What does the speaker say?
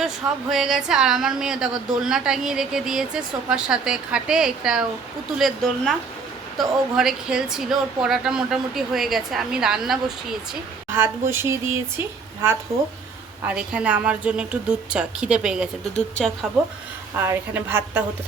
সব হয়ে গেছে। আর আমার মেয়ে দেখো দোলনা টাঙিয়ে রেখে দিয়েছে সোফার সাথে খাটে, একটা পুতুলের দোলনা। তো ও ঘরে খেলছিল, ওর পড়াটা মোটামুটি হয়ে গেছে। আমি রান্না বসিয়েছি, ভাত বসিয়ে দিয়েছি, ভাত হোক। আর এখানে আমার জন্য একটু দুধ চা, খিদে পেয়ে গেছে তো দুধ চা খাবো। আর এখানে ভাতটা হতে।